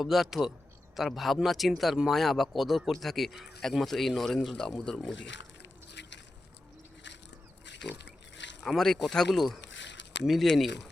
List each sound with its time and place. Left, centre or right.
0.0 s speech: centre
8.6 s speech: centre